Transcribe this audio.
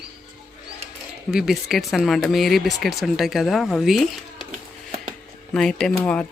ఇవి బిస్కెట్స్ అనమాట, Mary biscuits ఉంటాయి కదా అవి. నైట్ టైం మా వారు.